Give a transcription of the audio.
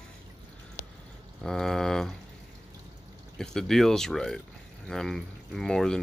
If the deal's right, I'm more than